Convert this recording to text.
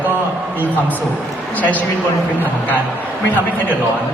ก็มีความสุขใช้ชีวิตบนพื้นฐานของการไม่ทำให้ใครเดือดร้อน